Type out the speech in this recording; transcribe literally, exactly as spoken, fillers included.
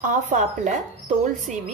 Of ஆப்பிளை தோல் சீவி.